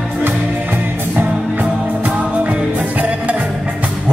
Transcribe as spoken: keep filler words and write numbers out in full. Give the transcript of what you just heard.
Let's